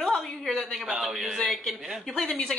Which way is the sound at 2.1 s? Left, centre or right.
Centre.